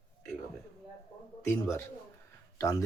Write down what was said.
এইভাবে তিনবার টান।